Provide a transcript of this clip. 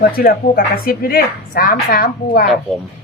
งวดที่แล้วปู่ก็กระซิบอยู่ดิ33ปู่ว่า ครับผม